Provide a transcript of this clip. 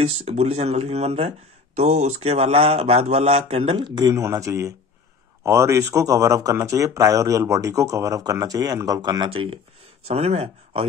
Bullish engulfing बन रहा है तो उसके वाला बाद वाला कैंडल ग्रीन होना चाहिए और इसको कवर अप करना चाहिए, prior real body को कवर अप करना चाहिए, एनगल्फ करना चाहिए, समझ में। और।